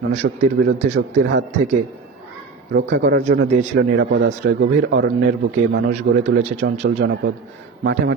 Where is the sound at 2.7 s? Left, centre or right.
Right.